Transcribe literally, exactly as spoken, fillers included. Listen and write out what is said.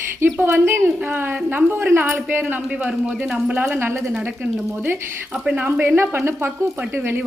இப்போ வந்து நம்ம ஒரு நாலு பேர் நம்பி வரும்போது நம்மளால நல்லது நடக்குன்னும் போது அப்போ நம்ம என்ன பண்ண, பக்குவப்பட்டு வெளி.